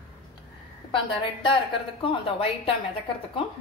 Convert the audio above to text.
இப்போ அந்த ரெட்டாக இருக்கிறதுக்கும் அந்த ஒயிட்டாக மிதக்கிறதுக்கும்.